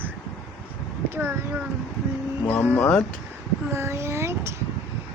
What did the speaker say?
Muhammad. Muhammad.